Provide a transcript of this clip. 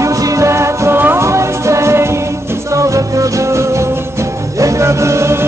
Beauty that will always stay. So if you're blue, if you're blue.